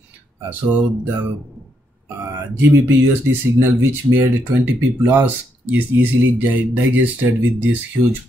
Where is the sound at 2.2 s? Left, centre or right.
Right.